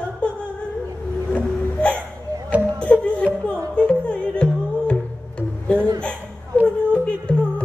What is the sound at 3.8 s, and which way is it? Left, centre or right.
Music, centre.